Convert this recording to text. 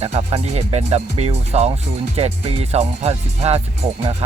นะครับคันที่เห็นเป็น W207 ปี 2015-16 นะครับ